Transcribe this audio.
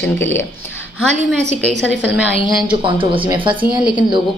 के लिए। हाल ही में ऐसी कई सारी फिल्में आई हैं जो कंट्रोवर्सी में फंसी हैं, लेकिन लोगों